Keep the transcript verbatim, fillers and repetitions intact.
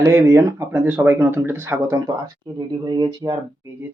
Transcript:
Hello everyone, আপনাদের সবাইকে নতুন ভিডিওতে স্বাগতম। তো আজকে রেডি হয়ে গেছি আর বেজে।